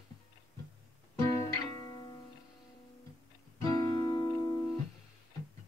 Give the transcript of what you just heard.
(no speech)